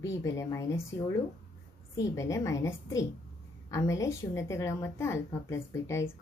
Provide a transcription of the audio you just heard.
B ಬೆಲೆ -7, C ಬೆಲೆ -3. ಆಮೇಲೆ ಶೂನ್ಯತೆಗಳ ಮೊತ್ತ alpha plus beta is.